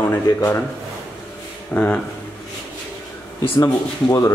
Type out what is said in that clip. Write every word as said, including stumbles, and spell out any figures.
होने के कारण इसने बोल।